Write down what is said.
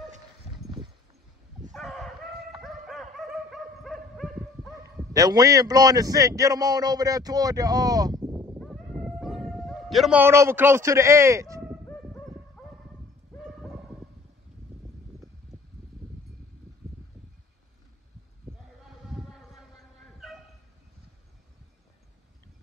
That wind blowing the scent, get them on over there toward the, get them on over close to the edge.